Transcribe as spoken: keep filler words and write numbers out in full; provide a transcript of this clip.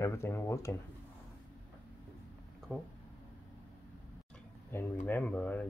Everything working. Cool. And remember,